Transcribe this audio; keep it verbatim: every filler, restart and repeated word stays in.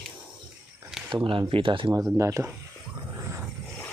Ito, maraming pita si matanda to.